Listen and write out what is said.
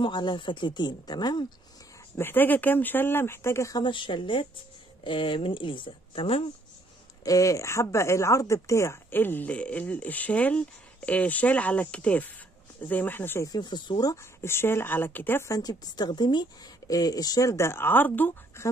على فتلتين. تمام. محتاجه كام شله؟ محتاجه 5 شلات من اليزا. تمام. حابة العرض بتاع الشال، شال على الكتاف زي ما إحنا شايفين في الصورة، الشال على الكتاف، فانت بتستخدمي الشال ده عرضه.